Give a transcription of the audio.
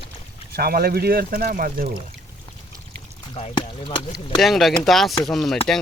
সামালে video আসছে না মাছ দেবো। ট্যাংরা কিন্তু আছে চন্দন ভাই, ট্যাংরা।